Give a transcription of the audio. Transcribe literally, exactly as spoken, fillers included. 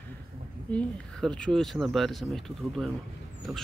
І харчуються на березі, ми їх тут годуємо. Так.